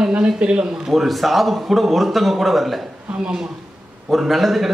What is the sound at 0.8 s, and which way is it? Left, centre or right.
A man's voice, centre.